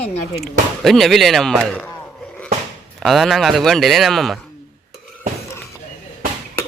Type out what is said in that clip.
என்ன சொல்லுவோம்? என்ன விலை நம்ம அது? அதான் நாங்கள் அதை வேண்டலே நம்மம்மா.